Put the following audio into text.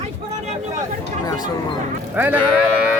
আসল।